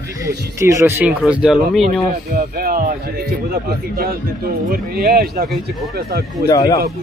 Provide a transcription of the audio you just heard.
Tijă Syncros de aluminiu. Da, da.